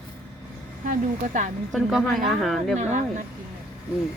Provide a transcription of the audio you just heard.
ถ้าดูกระต่ายมัน เพิ่นก็ให้อาหารเรียบร้อย น่ารักนะจริง นี่